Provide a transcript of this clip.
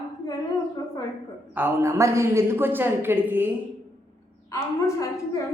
పిల్లలు, ఒక కొడుకు. అవునా? మరి నువ్వు ఎందుకు వచ్చావు ఇక్కడికి? అమ్మ చచ్చిపోయింది.